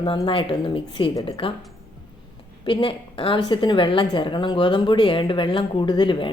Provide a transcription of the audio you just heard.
നന്നായിട്ടൊന്ന് മിക്സ് ചെയ്തെടുക്കാം. പിന്നെ ആവശ്യത്തിന് വെള്ളം ചേർക്കണം. ഗോതമ്പ് പൊടി ആയതുകൊണ്ട് വെള്ളം കൂടുതൽ വേണ്ട.